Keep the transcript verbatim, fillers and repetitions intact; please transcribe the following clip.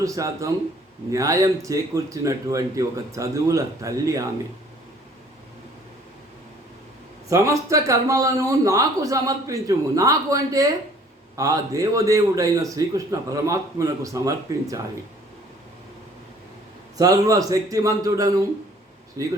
శాతం న్యాయం చేకూర్చినటువంటి ఒక చదువుల తల్లి ఆమె. సమస్త కర్మలను నాకు సమర్పించుము. నాకు అంటే ఆ దేవదేవుడైన శ్రీకృష్ణ పరమాత్మునకు సమర్పించాలి. సర్వశక్తిమంతుడను శ్రీకృష్ణ.